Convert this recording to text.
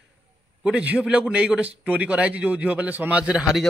ଗୋଟେ ଝିଅ ପିଲାକୁ ନେଇ ଗୋଟେ ଷ୍ଟୋରି କରାହେଇଛି, ଯେଉଁ ଝିଅ ପିଲା ସମାଜରେ ହାରି।